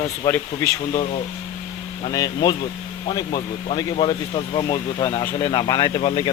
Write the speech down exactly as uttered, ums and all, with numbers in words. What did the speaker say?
সোফাটি খুবই সুন্দর ও মানে মজবুত, অনেক মজবুত। অনেকে বলে পিস্তল সোফা মজবুত হয় না, আসলে না, বানাইতে পারলে।